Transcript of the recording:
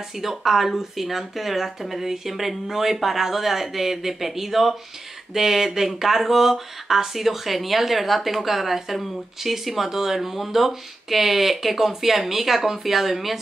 Ha sido alucinante, de verdad, este mes de diciembre no he parado de pedidos, de encargos, ha sido genial, de verdad, tengo que agradecer muchísimo a todo el mundo que confía en mí, que ha confiado en mí.